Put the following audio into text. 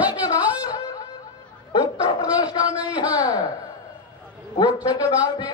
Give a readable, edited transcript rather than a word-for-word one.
ठेकेदार उत्तर प्रदेश का नहीं है, वो ठेकेदार भी।